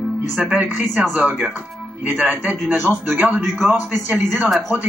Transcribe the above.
Il s'appelle Chris Herzog. Il est à la tête d'une agence de garde du corps spécialisée dans la protection.